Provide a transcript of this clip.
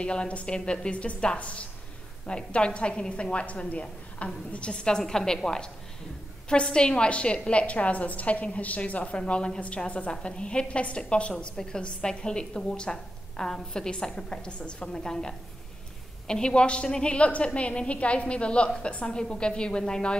You'll understand that there's just dust. Like, don't take anything white to India. It just doesn't come back white. Pristine white shirt, black trousers, taking his shoes off and rolling his trousers up. And he had plastic bottles because they collect the water for their sacred practices from the Ganga. And he washed, and then he looked at me, and then he gave me the look that some people give you when they know